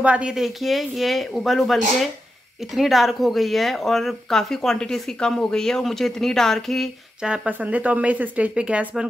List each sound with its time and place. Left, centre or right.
0.0 s speech: right
0.3 s speech: centre
7.2 s speech: centre
7.4 s speech: right